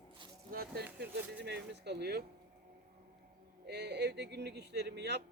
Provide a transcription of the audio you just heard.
Zaten şurada bizim evimiz kalıyor. Evde günlük işlerimi yap.